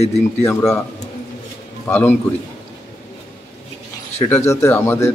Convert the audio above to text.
এই দিনটি আমরা পালন করি, সেটা যাতে আমাদের।